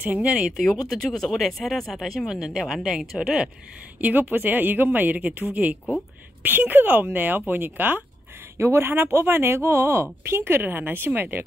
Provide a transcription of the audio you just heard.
작년에 또 요것도 죽어서 올해 새로 사다 심었는데 완다양초를 이것 보세요. 이것만 이렇게 두 개 있고 핑크가 없네요. 보니까 요걸 하나 뽑아내고 핑크를 하나 심어야 될.